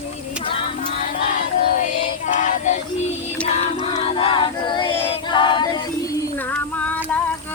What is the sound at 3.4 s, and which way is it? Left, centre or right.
Choir, left.